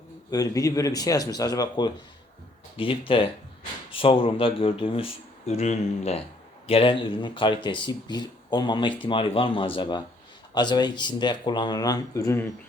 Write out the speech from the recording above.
Öyle biri böyle bir şey yazmış. Acaba gidip de showroom'da gördüğümüz ürünle gelen ürünün kalitesi bir olmama ihtimali var mı acaba? Acaba ikisinde kullanılan ürün